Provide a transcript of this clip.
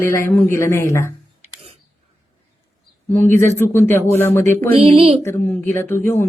आलेला आहे मुंगीला न्यायला. मुंगी जर चुकून त्या होलामध्ये पडली तर मुंगीला तो घेऊन.